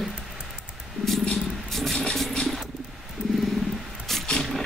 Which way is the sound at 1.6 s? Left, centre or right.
Centre.